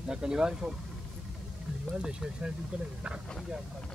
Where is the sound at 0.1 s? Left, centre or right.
Centre.